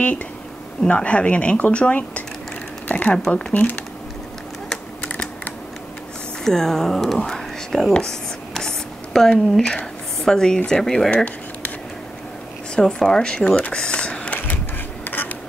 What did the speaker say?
Not having an ankle joint. That kind of bugged me. So she's got little sponge fuzzies everywhere. So far she looks